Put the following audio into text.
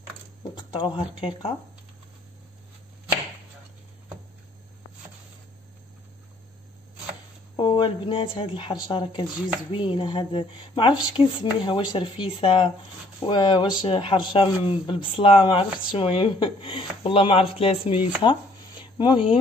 نقطعوها رقيقه. والبنات هاد الحرشه راه كتجي زوينة، هاد ما عرفتش كي نسميها، واش رفيسه واش حرشه بالبصله، ما عرفتش. المهم والله ما عرفت لها سميتها. المهم.